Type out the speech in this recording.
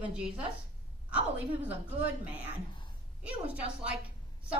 In Jesus. I believe he was a good man. He was just like some